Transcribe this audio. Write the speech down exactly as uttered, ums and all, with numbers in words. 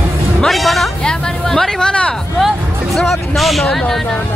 Marijuana? Yeah, marijuana. Marijuana! Smoke? No, no, no, no, no.